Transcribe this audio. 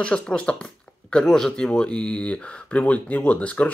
Сейчас просто корежит его и приводит в негодность. Короче,